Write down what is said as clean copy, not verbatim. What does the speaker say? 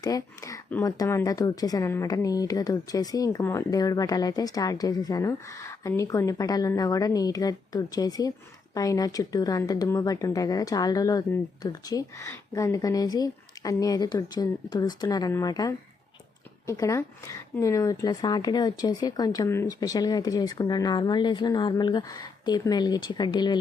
అయితే మొత్తం అంతా తుడిచేసాను అనమాట. నీట్గా తుడిచేసి ఇంకా దేవుడి పటాలు అయితే స్టార్ట్ చేసేసాను. అన్నీ కొన్ని పటాలు ఉన్నా కూడా నీట్గా తుడిచేసి పైన చుట్టూరు అంతా దుమ్ము పట్టి ఉంటాయి కదా, చాలా రోజులు అవుతుంది తుడిచి, ఇంకా అందుకనేసి అన్నీ అయితే తుడుస్తున్నారనమాట. ఇక్కడ నేను ఇట్లా సాటర్డే వచ్చేసి కొంచెం స్పెషల్గా అయితే చేసుకుంటాను. నార్మల్ డేస్లో నార్మల్గా దీపం వెలిగించి కడ్డీలు.